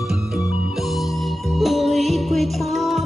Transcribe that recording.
Ơi quê ta.